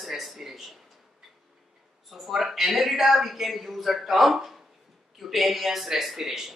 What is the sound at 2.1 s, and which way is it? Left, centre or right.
A man's voice, centre.